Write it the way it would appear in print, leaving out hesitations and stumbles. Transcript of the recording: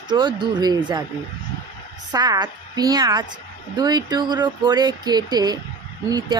দূর হয়ে যাবে। 7, পেঁয়াজ 2 টুকরো করে কেটে নিতে।